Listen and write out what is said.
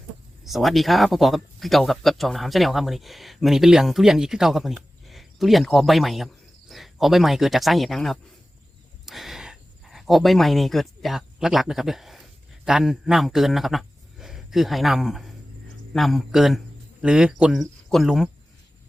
สวัสดีครับพอๆกับคือเก่ากับช่องน้ำ Channel ครับมื้อนี้เป็นเรื่องทุเรียนอีกคือเก่าครับมื้อนี้ ทุเรียนขอบใบใหม่ครับ ขอบใบใหม่เกิดจากสาเหตุหยังนะครับ ขอบใบใหม่นี่เกิดจากหลักๆนะครับเด้อ การน้ำเกินนะครับเนาะ คือให้น้ำเกิน หรือกลหลุม